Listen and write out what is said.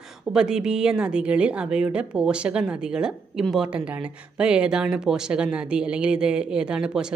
ഉപദ്വീപീയ നദികളിൽ അവയുടെ പോഷക നദികൾ ഇമ്പോർട്ടന്റ് ആണ്. അപ്പോൾ ഏതാണ് പോഷക നദി അല്ലെങ്കിൽ ഇത് ഏതാണ് പോഷക